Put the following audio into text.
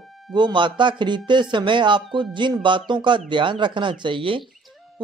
गौ माता खरीदते समय आपको जिन बातों का ध्यान रखना चाहिए।